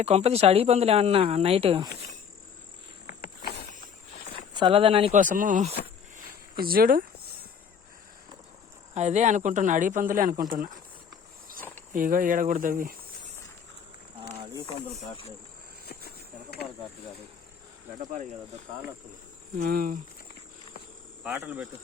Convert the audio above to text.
కొంపతీసి అడిగి పందులు ఏమన్నా నైట్ చల్లదనాని కోసము ఇది చూడు, అదే అనుకుంటున్నా, అడిగి పందులే అనుకుంటున్నా. ఇగో ఏడకూడదు అవి. అడవి పందులు కావట్లేదు, చిలకపార కాట్లు కాదు, గడ్డపార కదా, కాళ్ళు వస్తుంది. పాటలు పెట్టు.